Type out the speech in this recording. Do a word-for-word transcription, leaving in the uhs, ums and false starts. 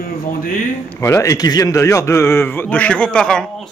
Vendée. Voilà, et qui viennent d'ailleurs de, de Voilà, chez vos parents.